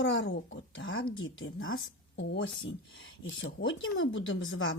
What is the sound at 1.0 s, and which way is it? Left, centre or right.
Speech, centre.